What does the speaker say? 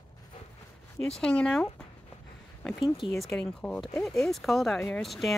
You just hanging out? My pinky is getting cold. It is cold out here. It's January.